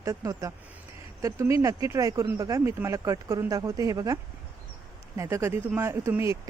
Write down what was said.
नव्हतं. तर तुम्ही नक्की ट्राय करून बघा. मी तुम्हाला कट करून दाखवते, हे बघा. नाहीतर कधी तुम्ही एकट्या.